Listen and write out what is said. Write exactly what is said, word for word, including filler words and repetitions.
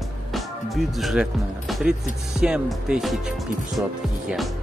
Бюджетная, тридцать семь тысяч пятьсот евро.